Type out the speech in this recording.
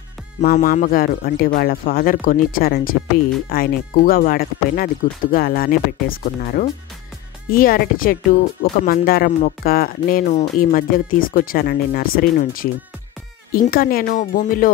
మా మామగారు అంటే వాళ్ళ ఫాదర్ కొనిచ్చారని చెప్పి ఆయన ఎక్కువగా వాడకపోయినా అది గుర్తుగా అలానే పెట్టేసుకున్నారు. ఈ అరటి చెట్టు, ఒక మందారం మొక్క నేను ఈ మధ్య తీసుకొచ్చానండి నర్సరీ నుంచి. ఇంకా నేను భూమిలో